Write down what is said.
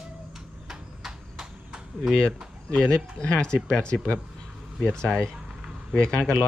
เวียดนี่50-80ครับ เวียดสาย เวียดครั้งกัน